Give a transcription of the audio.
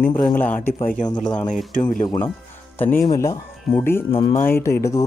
വന്യമൃഗങ്ങളെ ആട്ടിപ്പായിക്കുക എന്നുള്ളതാണ് ഏറ്റവും വലിയ ഗുണം. തന്നെയുമല്ല, മുടി നന്നായിട്ട് ഇടതൂർന്ന്.